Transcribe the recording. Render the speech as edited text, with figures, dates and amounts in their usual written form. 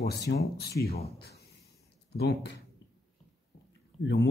L'équation suivante. Donc, le